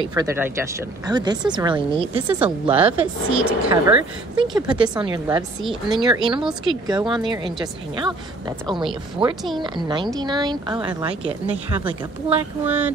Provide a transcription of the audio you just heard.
For their digestion. Oh, this is really neat. This is a love seat cover. I think you could put this on your love seat and then your animals could go on there and just hang out. That's only $14.99. Oh, I like it. And they have like a black one.